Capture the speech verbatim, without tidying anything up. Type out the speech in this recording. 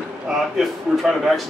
Uh, if we're trying to maximize.